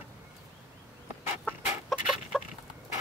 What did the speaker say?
(no speech)